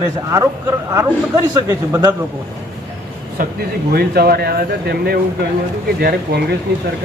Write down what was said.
છે. આરોપ તો કરી શકે છે બધા જ લોકો. શક્તિસિંહ ગોહિલ સવારે આવ્યા હતા, તેમને એવું કહ્યું હતું કે જ્યારે કોંગ્રેસની સરકાર